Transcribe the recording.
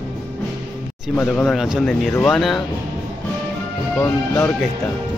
Encima tocando una canción de Nirvana con la orquesta.